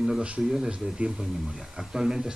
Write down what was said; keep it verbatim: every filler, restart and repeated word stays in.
Lo suyo desde tiempo inmemorial. Actualmente.